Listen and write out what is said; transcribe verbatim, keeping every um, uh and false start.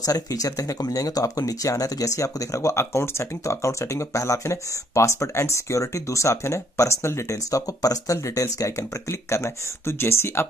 सारे फीचर देखने को मिल जाएंगे। तो आपको नीचे आना है, तो जैसे ही आपको दिख रहा होगा अकाउंट सेटिंग, तो अकाउंट सेटिंग में पहला ऑप्शन है password and security, दूसरा ऑप्शन है पर्सनल डिटेल्स। तो आपको पर्सनल डिटेल्स के आइकन पर क्लिक करना है। तो जैसे ही आप